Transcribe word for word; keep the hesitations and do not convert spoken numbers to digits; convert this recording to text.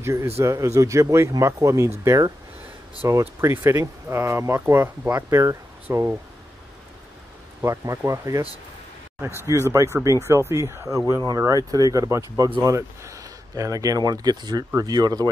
Is, uh, is Ojibwe. Makwa means bear, so it's pretty fitting. Uh, Makwa, black bear, so Black Makwa, I guess. Excuse the bike for being filthy. I went on a ride today, got a bunch of bugs on it, and again, I wanted to get this re review out of the way.